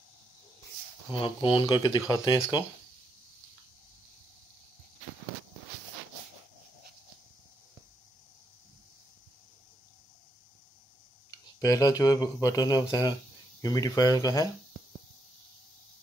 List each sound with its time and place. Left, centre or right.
1.1 s speech: left
11.6 s speech: centre